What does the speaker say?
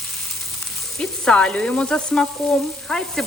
Підсалюємо за смаком. Хай.